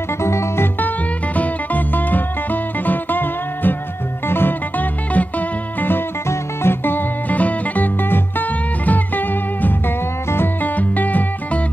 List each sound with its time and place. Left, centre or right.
0.2 s music: left
0.7 s music: left